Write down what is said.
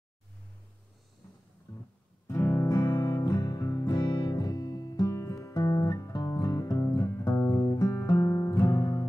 (no speech)